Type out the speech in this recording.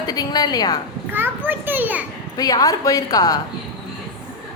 காப்பாத்திட்டீங்களா இல்லையா? காப்பாத்தல. இப்போ யார் போயிருக்கா?